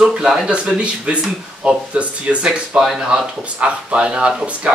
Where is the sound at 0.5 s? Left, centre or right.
Right.